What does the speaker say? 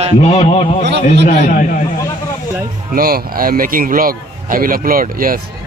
Lord Israel. No, I am making vlog. I will upload. Yes.